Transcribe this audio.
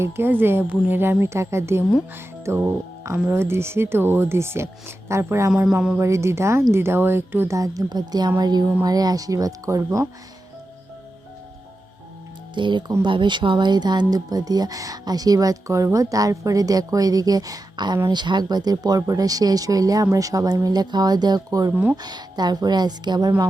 যে বোনের আমি টাকা দেবো, তো আমরাও দিছি, তো ও দিছে। তারপরে আমার মামা বাড়ির দিদাও একটু ধান দিয়ে আমার রিউ মারে আশীর্বাদ করব। তো এরকমভাবে সবাই ধান দুব্বা দিয়ে আশীর্বাদ করব। তারপরে দেখো এদিকে মানে শাক ভাতের পর্বটা শেষ হইলে আমরা সবাই মিলে খাওয়া দাওয়া করবো। তারপরে আজকে আবার মামা।